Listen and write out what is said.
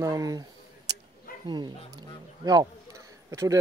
Ja, jag tror det.